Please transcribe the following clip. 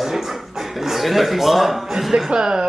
It's the club. It's the club.